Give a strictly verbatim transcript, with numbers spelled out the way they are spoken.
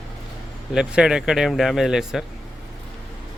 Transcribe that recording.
Left side ఎక్కడ ఏం damage లేదు సార్.